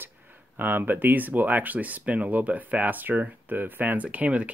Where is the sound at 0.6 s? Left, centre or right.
Right.